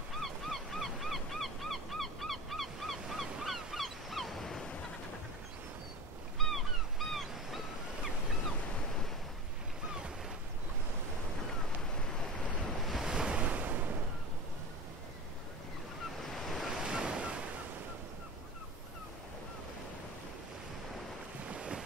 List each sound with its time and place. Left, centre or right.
0.2 s honk: centre
3.4 s waves: centre
6.3 s a sound: centre
9.8 s ocean: centre
13.0 s waves: centre; by 13.9 s right
16.3 s waves: centre
16.7 s waves: centre
21.5 s boat: centre